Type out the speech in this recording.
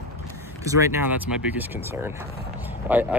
Because right now that's my biggest concern. I